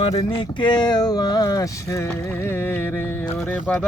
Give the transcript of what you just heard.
কেউ আসে রে ওরে বাদা।